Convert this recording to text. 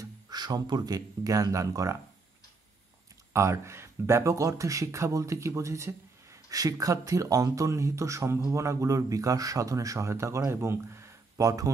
সম্পর্কে জ্ঞান দান করা। আর ব্যাপক অর্থে শিক্ষা বলতে কি বোঝেছে? শিক্ষার্থীর অন্তর্নিহিত সম্ভাবনাগুলোর বিকাশ সাধনে সহায়তা করা এবং পঠন।